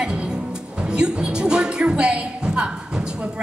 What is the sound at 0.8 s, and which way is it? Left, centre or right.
Music, centre.